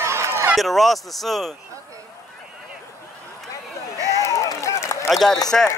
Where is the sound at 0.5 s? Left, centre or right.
Centre.